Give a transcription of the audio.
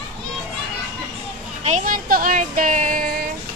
I want to order.